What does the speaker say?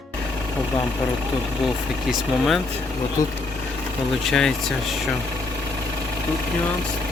По бамперу тут був якийсь момент, бо тут виходить, що тут нюанс.